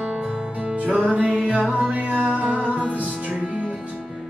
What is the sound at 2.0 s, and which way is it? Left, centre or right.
Music, right.